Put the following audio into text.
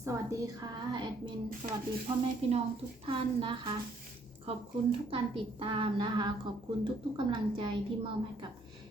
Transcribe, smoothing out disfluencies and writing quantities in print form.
สวัสดีค่ะแอดมิน สวัสดีพ่อแม่พี่น้องทุกท่านนะคะ ขอบคุณทุกการติดตามนะคะ ขอบคุณทุกๆกำลังใจที่มอบให้กับ